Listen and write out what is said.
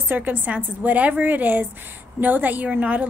Circumstances, whatever it is, know that you are not